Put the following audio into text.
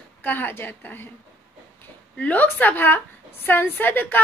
कहा जाता है। लोकसभा संसद का